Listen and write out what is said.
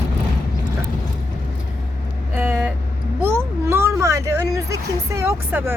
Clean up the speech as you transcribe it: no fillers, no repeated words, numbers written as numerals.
Bu normalde önümüzde kimse yoksa böyle.